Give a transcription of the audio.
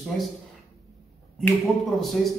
E eu conto para vocês.